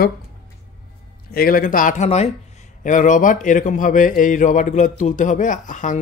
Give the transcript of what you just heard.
এগুলো কিন্তু আঠা নয়, এবার রবার্ট এরকমভাবে এই রবার্টগুলো তুলতে হবে।